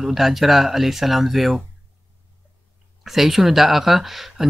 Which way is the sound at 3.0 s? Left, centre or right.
Centre.